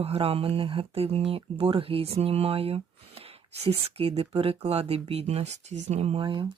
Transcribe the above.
Програми негативні, борги знімаю, всі скиди, переклади бідності знімаю.